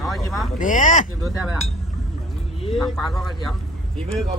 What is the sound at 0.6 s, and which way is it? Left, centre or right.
Speech, left.